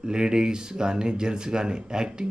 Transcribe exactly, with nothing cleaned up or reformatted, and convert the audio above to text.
Ladies కానీ gents కానీ acting.